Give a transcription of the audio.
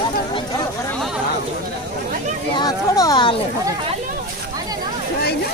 આ થોડો હાલે.